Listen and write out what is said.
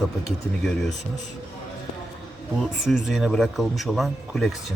Paketini görüyorsunuz. Bu su yüzeyine bırakılmış olan Culex.